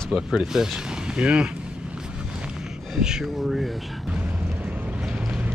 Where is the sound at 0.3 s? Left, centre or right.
Centre.